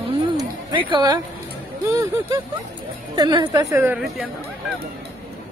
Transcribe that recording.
Rico, ¿verdad? Se nos está derritiendo.